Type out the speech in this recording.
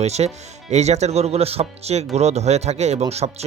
রয়েছে। এই জাতের গরুগুলো সবচেয়ে গ্রোথ হয়ে থাকে এবং সবচেয়ে।